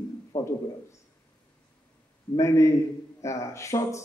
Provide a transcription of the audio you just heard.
Photographs. Many short.